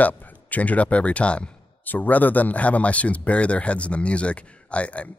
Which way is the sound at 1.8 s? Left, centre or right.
Left.